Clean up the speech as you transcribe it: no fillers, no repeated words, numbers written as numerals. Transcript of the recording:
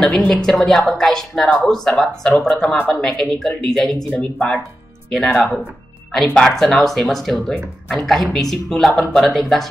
नवीन लेक्चरमध्ये आपण काय शिकणार आहोत? सर्वप्रथम आपण मेकॅनिकल डिझायनिंगची नवीन पार्ट घेणार आहोत आणि पार्टचं नाव सेमच ठेवतोय आणि काही बेसिक टूल आपण परत एकदा.